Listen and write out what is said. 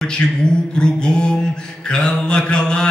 Почему кругом колокола?